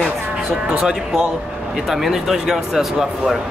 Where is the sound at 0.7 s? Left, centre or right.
Centre.